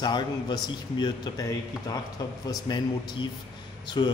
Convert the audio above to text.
Sagen, was ich mir dabei gedacht habe, was mein Motiv zur